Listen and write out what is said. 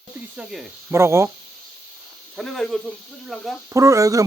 어떻게 시작해? 뭐라고? 자네가 이거 좀 뿌려줄란가? 풀을 그냥.